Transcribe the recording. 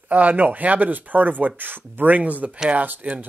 No, habit is part of what brings the past into